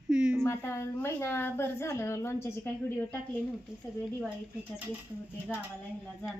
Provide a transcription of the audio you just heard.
मग आता महिनाभर झालं लोणच्याचे काही व्हिडिओ टाकले नव्हते, सगळे दिवाळीत ह्याच्यात व्यस्त होते, गावाला ह्याला जाणं.